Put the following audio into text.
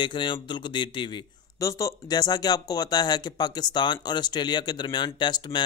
देख रहे हैं अब्दुल कदीर टीवी। दोस्तों, जैसा कि आपको पता है कि पाकिस्तान और ऑस्ट्रेलिया के दरमियान टेस्ट मैच।